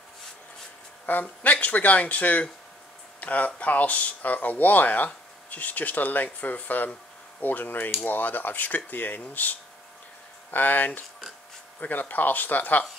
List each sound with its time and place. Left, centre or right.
1.0 s speech: left